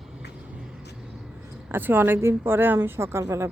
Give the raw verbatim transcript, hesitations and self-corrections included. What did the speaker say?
আজকে অনেকদিন পরে আমি সকালবেলা।